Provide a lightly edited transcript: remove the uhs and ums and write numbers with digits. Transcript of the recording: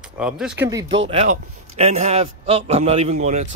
This can be built out and have, oh, I'm not even going to, it's